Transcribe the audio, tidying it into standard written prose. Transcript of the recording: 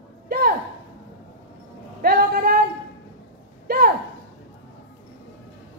Jalan. Belok kanan. Jalan.